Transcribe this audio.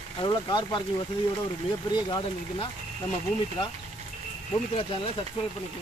அதில் உள்ள car parking வசதியோட ஒரு மிகப்பெரிய கார்டன் இருக்குன்னா நம்ம பூமித்ரா சேனலை சப்ஸ்கிரைப் பண்ணிக்கோங்க.